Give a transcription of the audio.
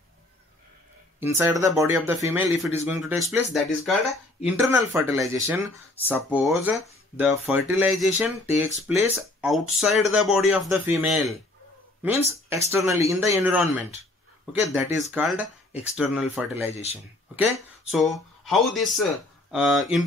Inside the body of the female, if it is going to take place, that is called internal fertilization. Suppose the fertilization takes place outside the body of the female, means externally in the environment, okay, that is called external fertilization. Okay, so how this